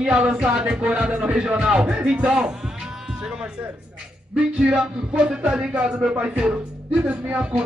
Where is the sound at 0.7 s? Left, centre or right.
Right.